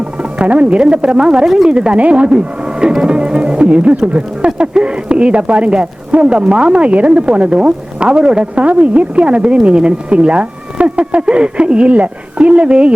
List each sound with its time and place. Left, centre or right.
0.3 s speech: right